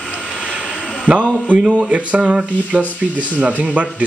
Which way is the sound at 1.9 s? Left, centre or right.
Right.